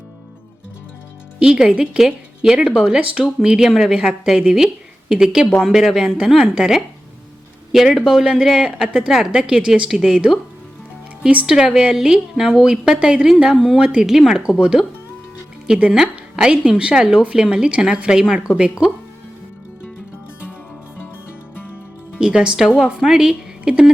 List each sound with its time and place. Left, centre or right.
1.4 s a woman's voice: centre
7.9 s speech: centre
11.2 s a woman's voice: right
22.2 s a woman's voice: centre
23.0 s speech: centre
23.6 s a woman's voice: centre